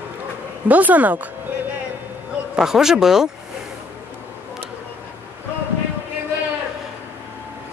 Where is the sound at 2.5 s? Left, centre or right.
Centre.